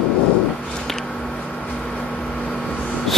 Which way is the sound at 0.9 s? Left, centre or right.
Centre.